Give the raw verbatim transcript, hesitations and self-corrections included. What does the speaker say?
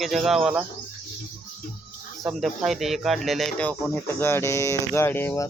त्याच्या गावाला समजा फायदे काढलेले आहे. तेव्हा कोण इथं गाडे गाडे.